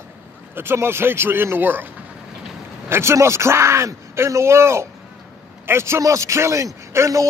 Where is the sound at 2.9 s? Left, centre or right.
Right.